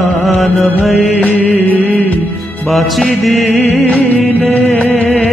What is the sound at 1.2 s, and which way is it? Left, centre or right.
Music, left.